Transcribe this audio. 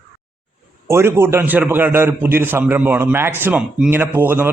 ഒരു കൂട്ടം ചെറുപ്പക്കാരുടെ ഒരു പുതിയൊരു സംരംഭമാണ്. മാക്സിമം ഇങ്ങനെ പോകുന്നവർ.